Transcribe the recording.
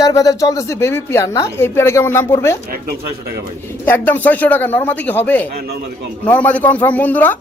Pair ভেতর চলতেছে baby pair না, এই পেয়ারে কেমন দাম পড়বে? একদম 600 টাকা ভাই। একদম 600 টাকা। নর্মাদি কি হবে? হ্যাঁ, নরমালি কম। নর্মাদি কনফার্ম বন্ধুরা।